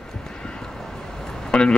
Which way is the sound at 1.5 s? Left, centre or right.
Left.